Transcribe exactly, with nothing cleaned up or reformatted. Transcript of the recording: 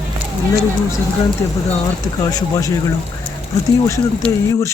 ಎಲ್ಲರಿಗೂ ಸಂಕ್ರಾಂತಿ ಹಬ್ಬದ ಆರ್ಥಿಕ ಶುಭಾಶಯಗಳು. ಪ್ರತಿ ವರ್ಷದಂತೆ ಈ ವರ್ಷ.